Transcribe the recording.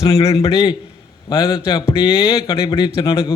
வசனங்களின்படி வேதத்தை அப்படியே கடைபிடித்து நடக்க.